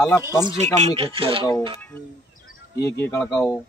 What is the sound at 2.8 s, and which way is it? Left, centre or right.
Speech, centre.